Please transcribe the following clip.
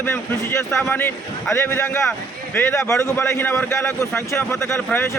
మేము కృషి చేస్తామని, అదేవిధంగా పేద బడుగు బలహీన వర్గాలకు సంక్షేమ పథకాలు ప్రవేశ.